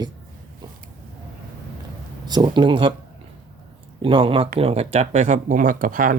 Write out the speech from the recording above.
สูตรหนึ่งครับ พี่น้องมักพี่น้องก็จัดไปครับบ่มักก็ผ่าน